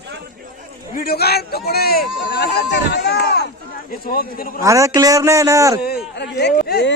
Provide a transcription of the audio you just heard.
Video काय तो कोणे? अरे, क्लिअर नाही येणार.